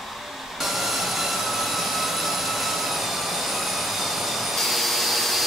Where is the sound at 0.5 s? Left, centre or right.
Centre.